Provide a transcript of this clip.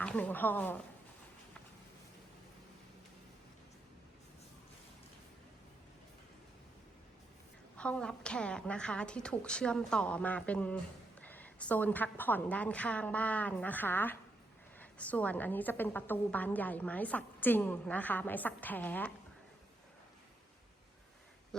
หนึ่งห้อง ห้องรับแขกนะคะที่ถูกเชื่อมต่อมาเป็น โซนพักผ่อนด้านข้างบ้านนะคะ ส่วนอันนี้จะเป็นประตูบานใหญ่ไม้สักจริงนะคะ ไม้สักแท้